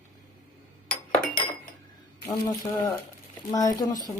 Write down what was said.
Ondan sonra maydanoz.